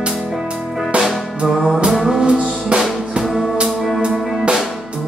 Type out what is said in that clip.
멀어지던.